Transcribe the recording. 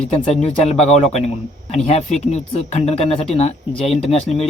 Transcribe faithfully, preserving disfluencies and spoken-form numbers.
त्यांचा news channel बघावं लोकांनी म्हणून. आणि ह्या फेक न्यूजचं खंडन करण्यासाठी ना ज्या इंटरनॅशनल मीडिया.